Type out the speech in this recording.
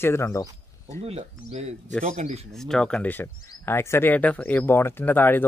ചെയ്തിട്ടുണ്ടോ? ഒന്നുമില്ല, stock condition. Stock condition. Accessory ആയിട്ട് ഈ ബോണറ്റിന്റെ താഴെ.